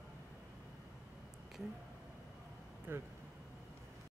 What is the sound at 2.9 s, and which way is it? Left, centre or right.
Speech, right.